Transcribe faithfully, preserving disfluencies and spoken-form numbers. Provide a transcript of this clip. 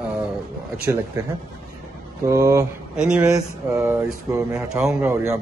अच्छे लगते हैं। तो एनीवेज इसको मैं हटाऊंगा और यहाँ।